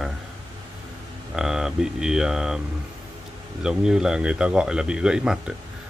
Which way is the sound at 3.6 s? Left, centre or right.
Centre.